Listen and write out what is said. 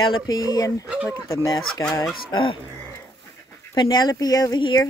Penelope, and look at the mess, guys. Ugh. Penelope over here.